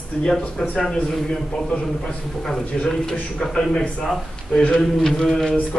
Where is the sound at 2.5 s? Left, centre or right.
Centre.